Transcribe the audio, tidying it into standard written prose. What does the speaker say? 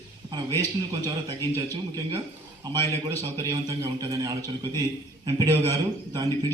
మన వేస్ట్ను కొంచెం వరకు తగ్గించవచ్చు. ముఖ్యంగా అమ్మాయిలకు కూడా సౌకర్యవంతంగా ఉంటుందనే ఆలోచన కొద్దీ ఎంపీడీఓ గారు దాన్ని.